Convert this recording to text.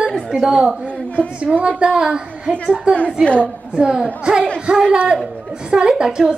んですけど、今年もまた入っちゃったんですよ。そう。はい、入らされた強。